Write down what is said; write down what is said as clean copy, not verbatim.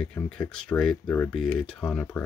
Make him kick straight, there would be a ton of pressure.